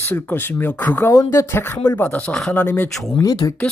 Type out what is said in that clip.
것이며 그 가운데 택함을 받아서 하나님의 종이 됐겠습니까?